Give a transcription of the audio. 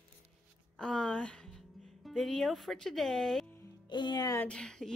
Video for today, and